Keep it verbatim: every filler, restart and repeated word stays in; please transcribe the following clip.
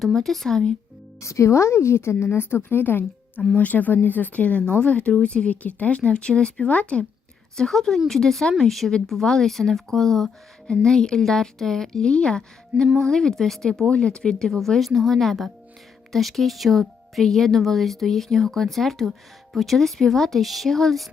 Думати самі. Співали діти на наступний день? А може, вони зустріли нових друзів, які теж навчили співати? Захоплені чудесами, що відбувалися навколо Еней, Ельдар та Лія, не могли відвести погляд від дивовижного неба. Пташки, що приєднувались до їхнього концерту, почали співати ще голосніше.